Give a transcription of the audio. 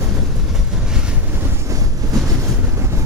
(no speech)